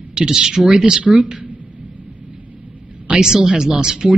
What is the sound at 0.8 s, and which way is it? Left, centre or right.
Speech, right.